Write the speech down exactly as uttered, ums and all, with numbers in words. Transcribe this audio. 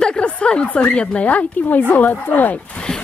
Да, красавица вредная, ай ты мой золотой.